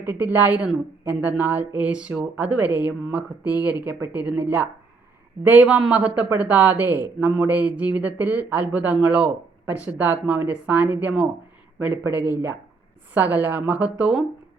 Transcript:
ട്ടില്ലായിരുന്നു. എന്തെന്നാൽ യേശു അതുവരെയും മഹത്വീകരിക്കപ്പെട്ടിരുന്നില്ല. ദൈവം മഹത്വപ്പെടുത്താതെ നമ്മുടെ ജീവിതത്തിൽ അത്ഭുതങ്ങളോ പരിശുദ്ധാത്മാവിന്റെ സാന്നിധ്യമോ വെളിപ്പെടുകയില്ല. സകല മഹത്വവും